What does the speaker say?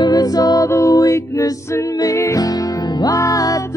It's all the weakness in me. Why?